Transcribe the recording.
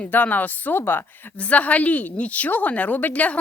Дана особа взагалі нічого не робить для громади.